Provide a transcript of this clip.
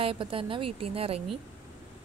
ആയപ്പോൾ തന്നെ വീട്ടിൽ നിന്ന് ഇറങ്ങി.